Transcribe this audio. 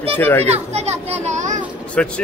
पीछे रह गए। जाता है ना। सच्ची।